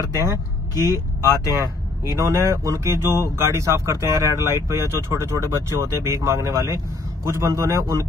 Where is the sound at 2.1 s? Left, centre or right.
Right.